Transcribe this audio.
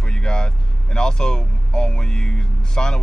For you guys. And also on when you sign up.